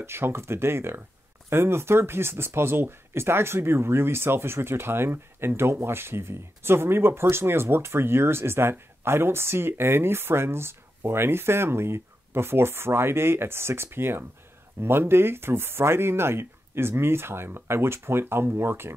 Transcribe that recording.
chunk of the day there. And then the third piece of this puzzle is to actually be really selfish with your time and don't watch TV. So for me, what personally has worked for years is that I don't see any friends or any family before Friday at 6 p.m. Monday through Friday night is me time, at which point I'm working.